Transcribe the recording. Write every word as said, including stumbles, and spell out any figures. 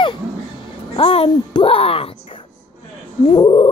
I'm back! Woo!